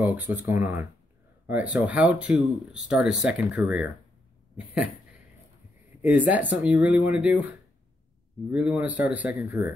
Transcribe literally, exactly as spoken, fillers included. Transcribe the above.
Folks, what's going on? All right, so how to start a second career. Is that something you really want to do? You really want to start a second career?